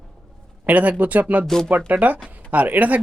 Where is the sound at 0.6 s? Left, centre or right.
Right.